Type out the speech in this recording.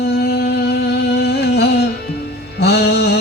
आ.